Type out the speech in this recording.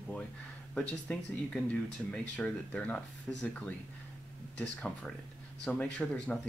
Boy, but just things that you can do to make sure that they're not physically discomforted. So make sure there's nothing